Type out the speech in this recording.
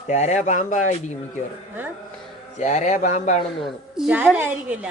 ചേര പാമ്പായിരിക്കും മിക്കവാറും. ചേര പാമ്പാണെന്ന് തോന്നുന്നു. ചാരായിരിക്കില്ല.